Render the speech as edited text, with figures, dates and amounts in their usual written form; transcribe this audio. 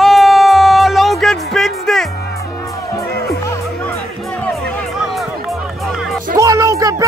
Oh, Logan's binned it. Go on, Logan.